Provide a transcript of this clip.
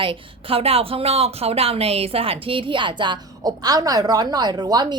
เขาดาวข้างนอกเขาดาวในสถานที่ที่อาจจะอบอ้าวหน่อยร้อนหน่อยหรือว่ามี